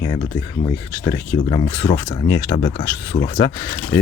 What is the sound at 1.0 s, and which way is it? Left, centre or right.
Speech, centre.